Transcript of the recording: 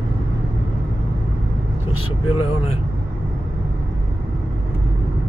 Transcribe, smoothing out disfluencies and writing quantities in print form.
To su bile one.